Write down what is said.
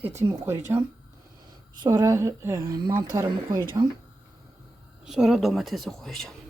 Etimi koyacağım. Sonra mantarımı koyacağım. Sonra domatesi koyacağım.